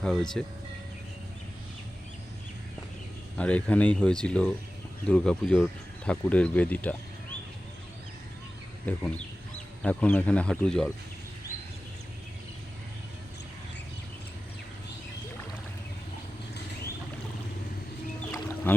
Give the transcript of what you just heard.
হয়েছে। আর এখানেই হয়েছিল দুর্গাপুজোর ঠাকুরের বেদিটা। দেখুন এখন এখানে হাঁটু জল।